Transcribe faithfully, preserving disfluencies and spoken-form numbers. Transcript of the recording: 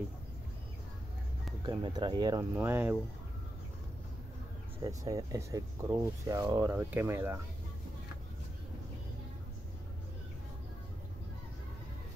Porque me trajeron nuevo. Ese, ese cruce ahora, a ver qué me da.